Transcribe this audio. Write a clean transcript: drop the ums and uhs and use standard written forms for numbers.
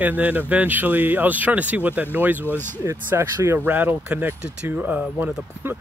And then eventually, I was trying to see what that noise was. It's actually a rattle connected to one of the